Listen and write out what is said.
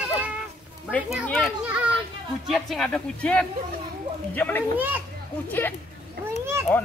Beli kunyit. Kucit sing ada kucit. Iya, beli kucit. Kunyit. Oh.